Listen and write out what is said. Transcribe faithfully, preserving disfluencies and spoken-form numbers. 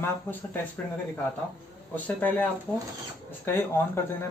मैं आपको इसका टेस्ट प्रिंट करके दिखाता हूँ। उससे पहले आपको इसका ये ऑन कर देना है।